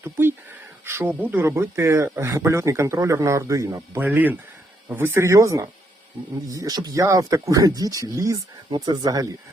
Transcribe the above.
Тупий, що буду робити польотний контролер на Arduino. Блін, ви серйозно? Щоб я в таку діч ліз, ну це взагалі.